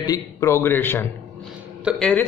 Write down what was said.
Progression. તો.